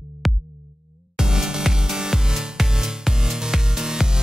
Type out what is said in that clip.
(no speech)